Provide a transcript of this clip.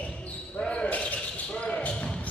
Better.